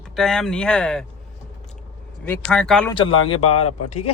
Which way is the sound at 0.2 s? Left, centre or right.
Centre.